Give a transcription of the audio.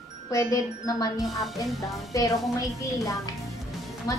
Pwede naman yung up and down, pero kung maikli lang,